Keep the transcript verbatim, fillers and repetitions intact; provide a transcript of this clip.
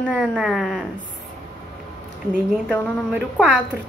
Bananas. Ligue então no número quatro.